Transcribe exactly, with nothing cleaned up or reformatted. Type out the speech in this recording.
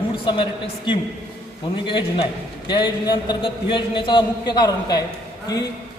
Good Samaritan scheme म्हणून एक योजना आहे. त्या योजनेअंतर्गत, ही योजनेचं मुख्य कारण काय की